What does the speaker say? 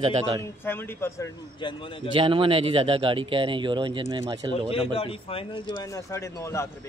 ज़्यादा गाड़ी। 70% जेन्युइन है। जेन्युइन है जी ज़्यादा गाड़ी कह रहे हैं, यूरो इंजन में माशाल्लाह, लाहौर नंबर की। गाड़ी फाइनल जो है ना 9.5 लाख रुपए।